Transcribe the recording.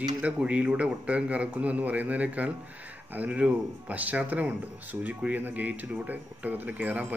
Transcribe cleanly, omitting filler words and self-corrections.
സൂചിയുടെ കുഴിയിലൂടെ ഒട്ടകം കടക്കുന്നു എന്ന് പറയുന്നതിനേക്കാൾ അതിനൊരു പശ്ചാത്തലമുണ്ട്. സൂചിക്കുഴി എന്ന ഗേറ്റിലൂടെ ഒട്ടകത്തിന് കയറാൻ.